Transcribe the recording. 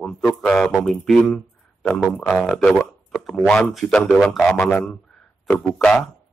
Untuk memimpin dan pertemuan sidang Dewan Keamanan terbuka.